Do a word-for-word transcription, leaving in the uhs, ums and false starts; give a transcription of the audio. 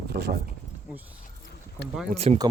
Врожай? Ось комбайном. Оцим.